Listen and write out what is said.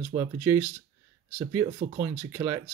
Were produced. It's a beautiful coin to collect.